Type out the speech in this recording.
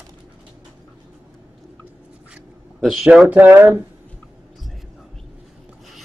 The Showtime.